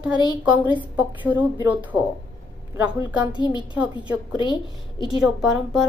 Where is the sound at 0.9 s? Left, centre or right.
Centre.